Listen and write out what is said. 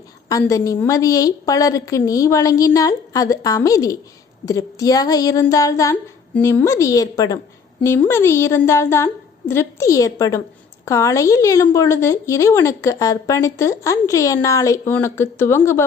அந்த நிம்மதியை பலருக்கு நீ வழங்கினால் அது அமைதி. திருப்தியாக இருந்தால்தான் நிம்மதி ஏற்படும். நிம்மதி இருந்தால்தான் திருப்தி ஏற்படும். காலையில் எழும்பொழுது இறைவனுக்கு அர்ப்பணித்து அன்றைய நாளை உனக்கு துவங்குப.